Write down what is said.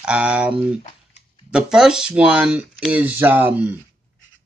The first one is